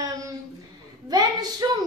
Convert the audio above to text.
Wenn schon.